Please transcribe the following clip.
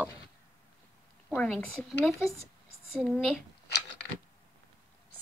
Warning, significant.